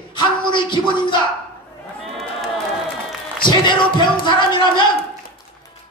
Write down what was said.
학문의 기본입니다. 제대로 배운 사람이라면.